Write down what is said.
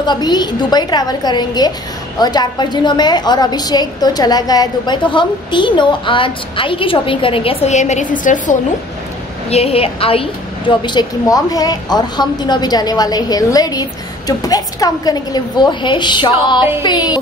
अभी Dubai travel करेंगे 4-5 दिनों में और अभिषेक तो चला गया है दुबई, तो हम तीनों आज आई की शॉपिंग करेंगे। सो ये मेरी सिस्टर सोनू, ये है आई जो अभिषेक की मॉम है, और हम तीनों भी जाने वाले हैं लेडीज जो बेस्ट काम करने के लिए वो है शॉपिंग।